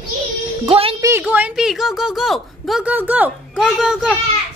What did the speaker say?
Go and pee, go and pee, go, go, go. Go, go, go. Go, go, go.